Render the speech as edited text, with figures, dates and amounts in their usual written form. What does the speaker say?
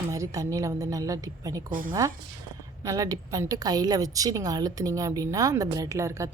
இந்த மாதிரி தண்ணியில் வந்து நல்லா டிப் பண்ணிக்கோங்க. நல்லா டிப் பண்ணிட்டு கையில் வச்சு நீங்கள் அழுத்துனீங்க அப்படின்னா அந்த ப்ரெட்டில் இருக்க.